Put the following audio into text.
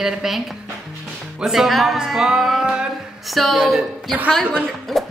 At a bank. What's up, Mama Squad? So you're probably wondering.